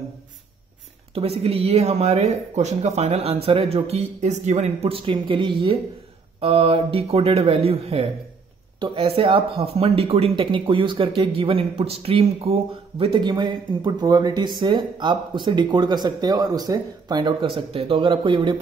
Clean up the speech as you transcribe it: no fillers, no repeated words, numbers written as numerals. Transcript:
तो बेसिकली ये हमारे क्वेश्चन का फाइनल आंसर है, जो कि इस given input stream के लिए ये डिकोडेड वैल्यू है। तो ऐसे आप Huffman decoding technique को यूज करके given input stream को with given input probability से आप उसे डिकोड कर सकते हैं और उसे फाइंड आउट कर सकते हैं। तो अगर आपको ये वीडियो